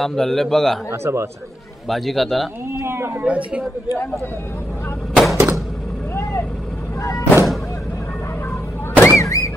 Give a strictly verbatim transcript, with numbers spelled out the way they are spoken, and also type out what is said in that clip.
काम झालेलं आहे बघा. असं बा असं. भाजी खाताना.